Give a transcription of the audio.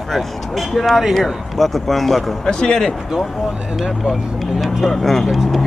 Fresh. Let's get out of here. Buckle pon buckle. I see it. Don't go in that bus, in that truck.